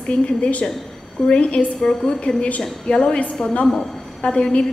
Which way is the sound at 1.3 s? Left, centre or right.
Left.